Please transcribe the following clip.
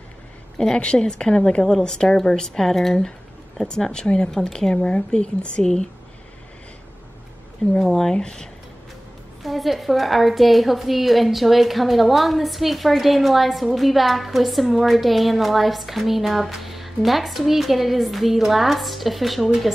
It actually has kind of like a little starburst pattern that's not showing up on the camera, but you can see in real life. That is it for our day. Hopefully you enjoyed coming along this week for our day in the life. So we'll be back with some more day in the lives coming up next week, and it is the last official week of